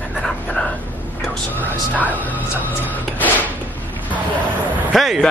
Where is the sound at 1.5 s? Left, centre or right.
Left.